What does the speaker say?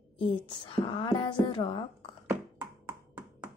It's hard as a rock.